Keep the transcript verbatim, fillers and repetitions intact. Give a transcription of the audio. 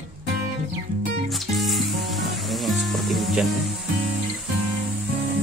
Nah, ini yang seperti hujan ya.